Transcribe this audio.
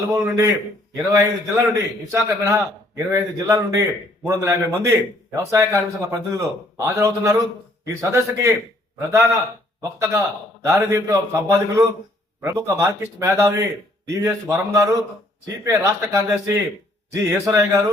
నలుమూల నుండి 25 జిల్లాల నుండి, విశాఖ మినహా 25 జిల్లాల నుండి 350 మంది వ్యవసాయ కార్మిక సంఘ ప్రతినిధులు హాజరవుతున్నారు. ఈ సదస్సుకి ప్రధాన వక్తగా దారిదీప సంపాదకులు, ప్రముఖ మార్క్సిస్ట్ మేధావి డివిఎస్ వరం గారు, సిపిఐ రాష్ట్ర కార్యదర్శి జి ఈశ్వరయ్య గారు.